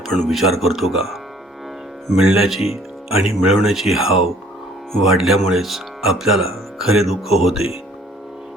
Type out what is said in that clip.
आपण विचार करतो का? मिळण्याची आणि मिळवण्याची हाव वाढल्यामुळेच आपल्याला खरे दुःख होते.